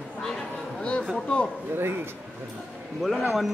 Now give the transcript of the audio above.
अरे फोटो बोलो ना। वन।